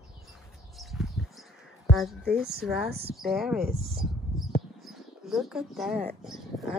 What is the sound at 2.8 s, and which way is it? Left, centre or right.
Speech, right.